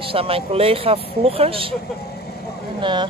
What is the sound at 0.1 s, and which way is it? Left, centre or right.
Speech, right.